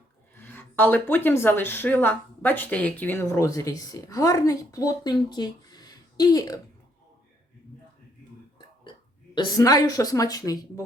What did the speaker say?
Але потім залишила, бачите, який він в розрізі. Гарний, плотненький і знаю, що смачний. Бо